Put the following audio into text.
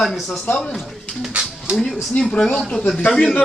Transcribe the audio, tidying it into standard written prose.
Вами составлено? С ним провел кто-то беседу? Та він.